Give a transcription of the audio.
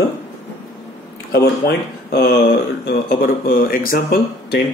Our point, our example 10.